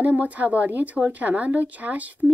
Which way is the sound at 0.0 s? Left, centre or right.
Right.